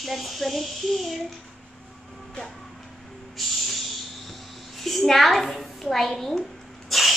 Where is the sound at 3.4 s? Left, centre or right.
Centre.